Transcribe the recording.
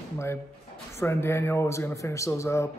My friend Daniel was going to finish those up.